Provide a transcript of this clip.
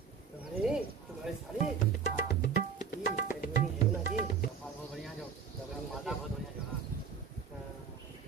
तुम्हारे साले। हाँ। की तनी मनी है ना की? बहुत बढ़िया छौ, मालटा बहुत बढ़िया छौ। हाँ।